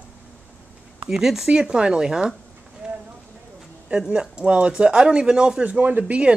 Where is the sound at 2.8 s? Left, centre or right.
Centre.